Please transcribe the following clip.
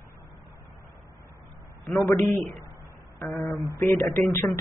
Nobody paid attention.